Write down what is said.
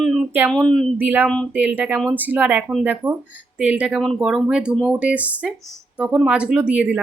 কেমন দিলাম, তেলটা কেমন ছিল, আর এখন দেখো তেলটা কেমন গরম হয়ে ধুমো উঠে এসছে, তখন মাছগুলো দিয়ে দিলাম।